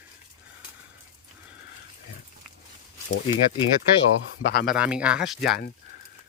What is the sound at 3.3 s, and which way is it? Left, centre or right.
Speech, centre.